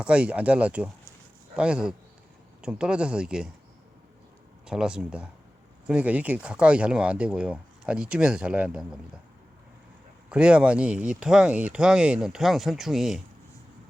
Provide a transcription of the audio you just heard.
가까이 안 잘랐죠. 땅에서 좀 떨어져서 이렇게 잘랐습니다. 그러니까 이렇게 가까이 자르면 안 되고요. 한 이쯤에서 잘라야 한다는 겁니다. 그래야만이 이 토양에 있는 토양 선충이.